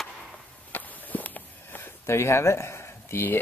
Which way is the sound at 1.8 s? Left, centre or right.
Left.